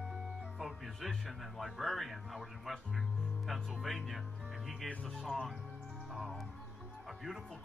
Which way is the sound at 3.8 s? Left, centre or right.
Centre.